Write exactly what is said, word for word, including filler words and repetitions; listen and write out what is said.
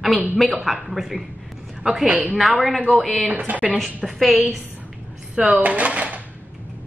I mean, makeup hack number three. Okay, now we're gonna go in to finish the face. So.